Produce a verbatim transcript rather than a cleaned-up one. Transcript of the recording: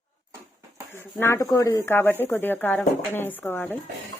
నాటుకోడి కాబట్టి కొద్దిగా కారం ఎక్కువనే వేసుకోవాలి.